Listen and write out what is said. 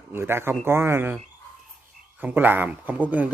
Người ta không có làm, không có.